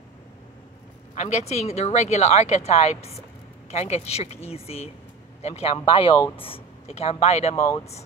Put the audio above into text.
I'm getting the regular archetypes can get tricked easy. Them can buy out. They can buy them out.